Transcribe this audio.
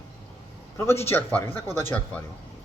Prowadzicie akwarium, zakładacie akwarium.